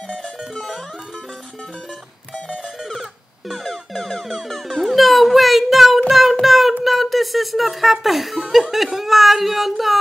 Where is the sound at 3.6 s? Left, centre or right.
Centre.